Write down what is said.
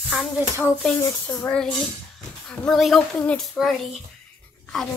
I'm just hoping it's ready. I'm really hoping it's ready. I don't.